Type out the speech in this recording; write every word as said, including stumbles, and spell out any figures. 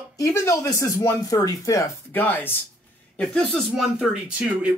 Even though this is one thirty-fifth, guys, if this is one thirty-two, it